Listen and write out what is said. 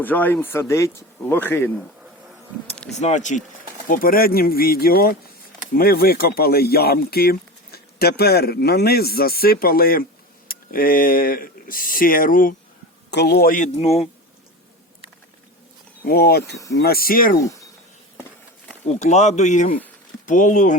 Продовжуємо садити лохину. Значить, в попередньому відео ми викопали ямки. Тепер на низ засипали серу колоїдну. От, на серу укладуємо полу.